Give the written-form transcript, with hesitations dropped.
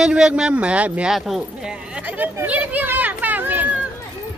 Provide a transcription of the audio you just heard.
Main वय्‌कःम्ह म्ह्याय् थौं।